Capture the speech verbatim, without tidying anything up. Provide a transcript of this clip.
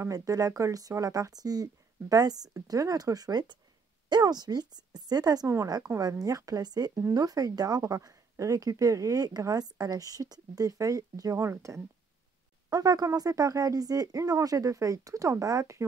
Mettre de la colle sur la partie basse de notre chouette. Et ensuite, c'est à ce moment-là qu'on va venir placer nos feuilles d'arbres récupérées grâce à la chute des feuilles durant l'automne. On va commencer par réaliser une rangée de feuilles tout en bas, puis